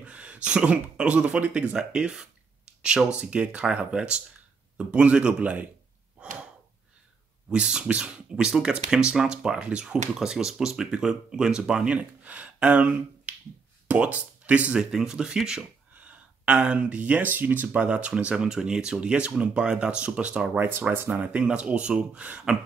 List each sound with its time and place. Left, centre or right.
0.0 s speech: right
7.4 s speech: centre
14.8 s speech: centre
16.0 s speech: right
17.7 s speech: centre
20.5 s speech: right
21.1 s speech: right